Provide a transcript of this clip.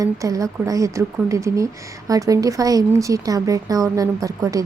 ಅಂತೆಲ್ಲ ಕೂಡ ಹೆದರ್ಕೊಂಡಿದ್ದೀನಿ. 25 mg ಟ್ಯಾಬ್ಲೆಟ್ನ ಅವ್ರು ನನಗೆ ಬರ್ಕೊಟ್ಟಿದ್ದಾರೆ.